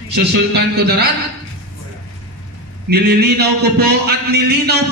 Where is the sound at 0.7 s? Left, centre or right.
Right.